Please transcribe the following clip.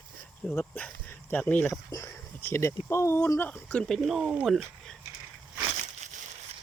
ดูครับ จากนี่แหละครับ เขตแดนที่โป้นแล้วขึ้นไปโน่น